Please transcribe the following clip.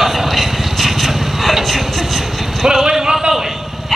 これ応援もらった方がいい。